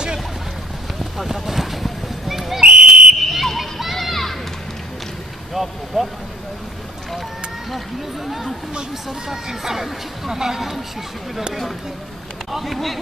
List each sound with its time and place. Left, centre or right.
1.1 s clip-clop: centre
2.6 s a sound: right
3.2 s fire alarm: centre
3.9 s music: centre
5.5 s vehicle: centre
9.3 s speech: centre
12.4 s speech: centre